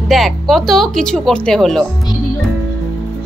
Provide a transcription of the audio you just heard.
দেখ কত কিছু করতে হলো।